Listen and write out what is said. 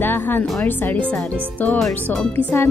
Tindahan or sari-sari store. So, umpisahan.